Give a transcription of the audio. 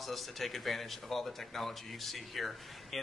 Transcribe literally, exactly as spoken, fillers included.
Us to take advantage of all the technology you see here in.